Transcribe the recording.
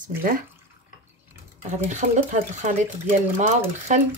بسم الله. غادي نخلط هذا الخليط ديال الماء والخل.